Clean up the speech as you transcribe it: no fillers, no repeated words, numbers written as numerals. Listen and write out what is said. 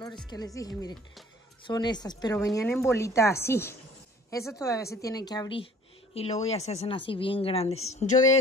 Flores que les dije, miren, son estas, pero venían en bolita así. Esas todavía se tienen que abrir y luego ya se hacen así bien grandes. Yo de